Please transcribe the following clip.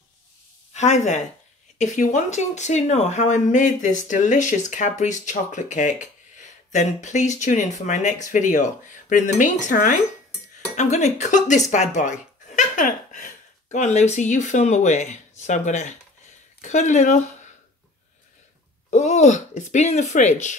Hi there. If you're wanting to know how I made this delicious Cadbury's chocolate cake, then please tune in for my next video. But in the meantime, I'm going to cut this bad boy. Go on, Lucy, you film away. So I'm going to cut a little. Oh, it's been in the fridge.